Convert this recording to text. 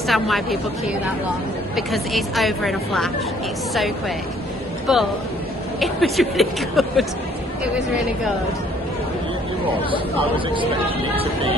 Understand why people queue that long, because it's over in a flash. It's so quick. But it was really good. It was really good. It was. I was expecting it to be.